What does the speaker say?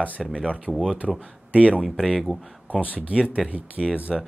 Ser melhor que o outro, ter um emprego, conseguir ter riqueza.